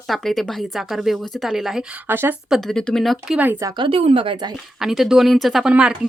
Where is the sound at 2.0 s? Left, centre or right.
Right.